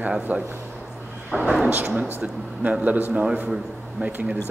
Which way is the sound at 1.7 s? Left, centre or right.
Right.